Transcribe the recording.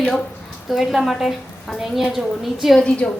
લઉં તો એટલા માટે. અને અહીંયા જુઓ, નીચે હજી જવું.